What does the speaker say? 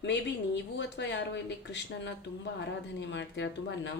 May be ನೀವು ಅಥವಾ ಯಾರೋ ಇಲ್ಲಿ ಕೃಷ್ಣನ ತುಂಬ ಆರಾಧನೆ ಮಾಡ್ತೀರಾ, ತುಂಬ.